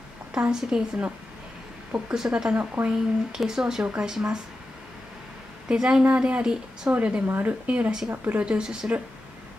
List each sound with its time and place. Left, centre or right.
0.3 s a woman's voice: centre
2.0 s a woman's voice: centre
2.5 s speech: right
2.9 s a woman's voice: centre
5.7 s a woman's voice: centre